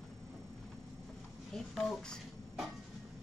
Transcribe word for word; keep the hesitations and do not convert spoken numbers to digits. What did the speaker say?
Hey folks.